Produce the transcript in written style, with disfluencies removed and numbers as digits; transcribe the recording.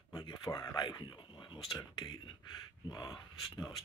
Want to get far in life, you know, most type of gate and, you know,